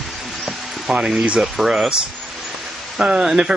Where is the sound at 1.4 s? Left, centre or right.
Centre.